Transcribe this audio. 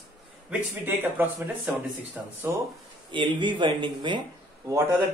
which we take approximately 76 turns. So LV winding में what are the